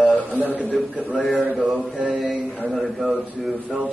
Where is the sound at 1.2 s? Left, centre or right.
Centre.